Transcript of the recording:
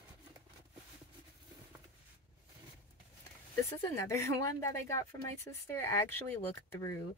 This is another one that I got from my sister. I actually looked through